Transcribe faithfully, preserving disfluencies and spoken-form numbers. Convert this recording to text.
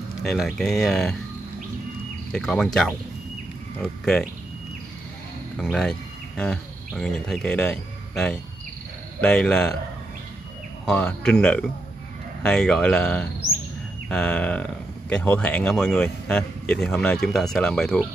Đây là cái cái cỏ ban chầu. Ok. Còn đây ha, mọi người nhìn thấy cây đây, đây, đây là hoa trinh nữ, hay gọi là à, cây hổ thẹn đó mọi người ha. Vậy thì hôm nay chúng ta sẽ làm bài thuốc.